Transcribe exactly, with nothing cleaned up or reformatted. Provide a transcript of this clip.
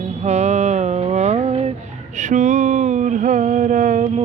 হাওয়ায় সুরহারা।